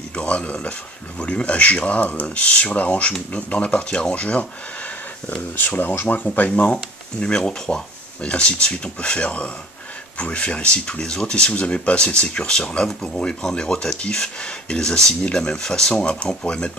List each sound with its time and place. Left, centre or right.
0.1 s speech: left
5.6 s speech: left; by 16.7 s centre